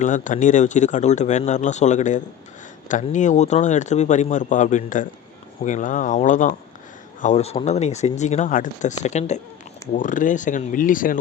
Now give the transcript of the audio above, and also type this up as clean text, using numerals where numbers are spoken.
தண்ணீரை வச்சுட்டு கடவுள்கிட்ட வேணாருலாம் சொல்ல கிடையாது. தண்ணியை ஊற்றினோன்னா எடுத்துகிட்டு போய் பரிமாறுப்பா அப்படின்ட்டார். ஓகேங்களா? அவ்வளோதான். அவர் சொன்னதை நீங்கள் செஞ்சீங்கன்னா அடுத்த செகண்டே, ஒரே second, milli second.